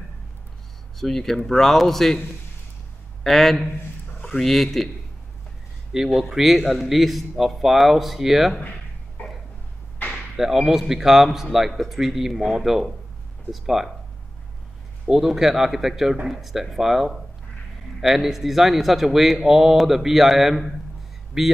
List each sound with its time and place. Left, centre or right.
0.9 s speech: centre
3.3 s speech: centre
6.0 s speech: centre
9.2 s a sound: left
10.3 s a man's voice: centre
15.0 s a man's voice: centre